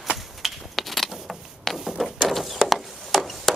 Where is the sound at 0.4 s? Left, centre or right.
Centre.